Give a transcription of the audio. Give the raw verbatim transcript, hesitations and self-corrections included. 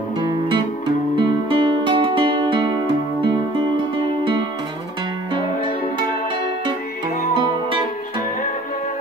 (no speech)